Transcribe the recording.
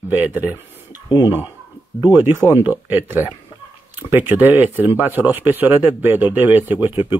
Vetri, 1, 2 di fondo e 3. Perciò deve essere, in base allo spessore del vetro, deve essere questo più.